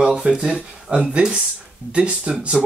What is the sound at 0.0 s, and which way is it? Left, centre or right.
Speech, right.